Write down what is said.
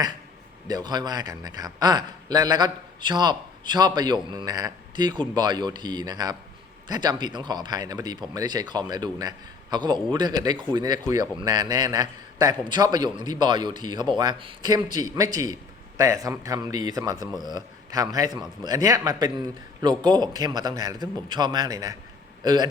เดี๋ยวค่อยว่ากันนะครับแล้วก็ชอบประโยคนึงนะฮะที่คุณบอยโยธีนะครับ ถ้าจำผิดต้องขออภัยนะพอดีผมไม่ได้ใช้คอมแล้วดูนะเขาก็บอกอู้ถ้าเกิดได้คุยน่าจะคุยกับผมนานแน่นะ แต่ผมชอบประโยคนึงที่บอยโยธีเขาบอกว่าเข้มจีบไม่จีบ แต่ทำดีสม่ำเสมอทำให้สม่ำเสมอ อันเนี้ยมันเป็นโลโก้ของเข้มมาตั้งนานแล้วซึ่งผมชอบมากเลยนะเอออัน